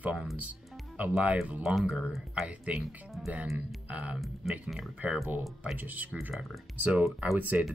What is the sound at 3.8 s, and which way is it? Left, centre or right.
Music, centre.